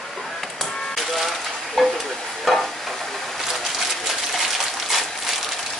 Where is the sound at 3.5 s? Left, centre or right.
Centre.